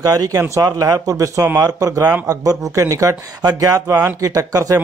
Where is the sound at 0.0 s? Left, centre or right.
Right.